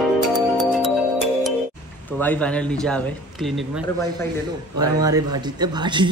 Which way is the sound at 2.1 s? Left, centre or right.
Centre.